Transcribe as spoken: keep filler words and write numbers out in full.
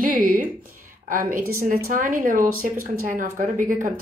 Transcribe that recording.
Glue, um, it is in a tiny little separate container. I've got a bigger container.